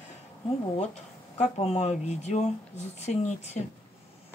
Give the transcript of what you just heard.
Ну вот, как вам мое видео, зацените.